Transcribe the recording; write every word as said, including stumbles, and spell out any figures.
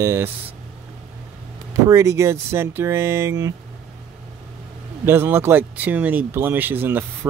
Pretty good centering. Doesn't look like too many blemishes in the front.